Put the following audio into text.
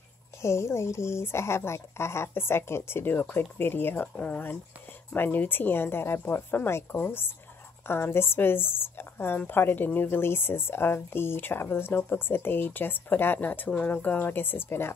Hey ladies, I have like a half a second to do a quick video on my new TN that I bought from Michael's. This was part of the new releases of the Traveler's Notebooks that they just put out not too long ago. I guess it's been out.